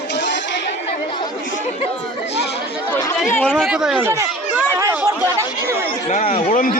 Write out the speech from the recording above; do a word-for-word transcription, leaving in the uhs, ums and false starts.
কোথায় গেল? না না, ওরম।